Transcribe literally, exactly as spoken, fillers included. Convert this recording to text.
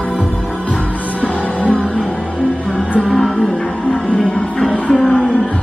Spannan er hann dagur, rétt.